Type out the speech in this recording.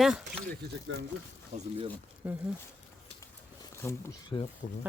Şimdi ekeceklerimizi hazırlayalım. Tam bu şey yap bunu.